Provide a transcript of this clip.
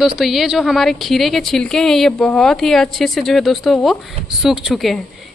दोस्तों ये जो हमारे खीरे के छिलके हैं ये बहुत ही अच्छे से जो है दोस्तों वो सूख चुके हैं।